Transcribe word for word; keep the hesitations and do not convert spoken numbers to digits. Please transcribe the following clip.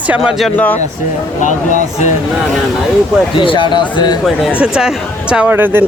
আমার জন্য। আছে, প্লাজো আছে, টি শার্ট আছে। আচ্ছা, চা চা অর্ডার দেন।